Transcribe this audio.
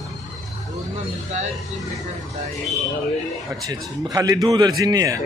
दूध में मिलता है, चीनी मीठा मिलता है। अच्छा, खाली दूध और चीनी है।